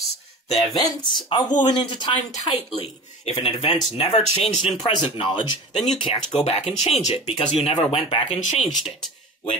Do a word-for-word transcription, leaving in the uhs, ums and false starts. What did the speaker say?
The events are woven into time tightly. If an event never changed in present knowledge, then you can't go back and change it, because you never went back and changed it. Which